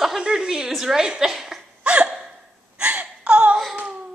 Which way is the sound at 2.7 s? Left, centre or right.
Right.